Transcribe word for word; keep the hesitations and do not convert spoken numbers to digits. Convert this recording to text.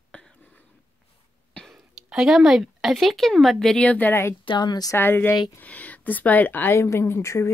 I got my, I think in my video that I done on Saturday, despite I have been contributing.